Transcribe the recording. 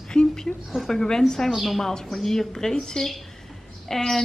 Riempje, wat we gewend zijn, wat normaal zeg maar hier breed zit. En